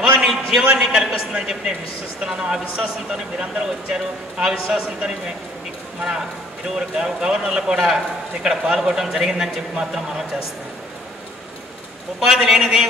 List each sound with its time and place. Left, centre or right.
0.3 s a man's voice: centre
12.2 s a man's voice: centre